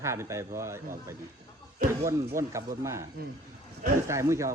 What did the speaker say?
พานี่ไปเพราะออกไปนี่ วนกลับรถมา ซ้ายมือเจ้า